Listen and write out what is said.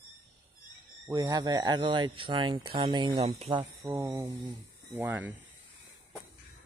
We have an Adelaide train coming on platform 1.